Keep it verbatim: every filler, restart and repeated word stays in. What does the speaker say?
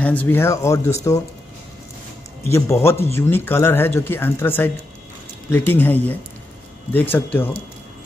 Hands भी है। और दोस्तों ये बहुत ही यूनिक कलर है जो कि एंथ्रासाइट प्लेटिंग है, ये देख सकते हो।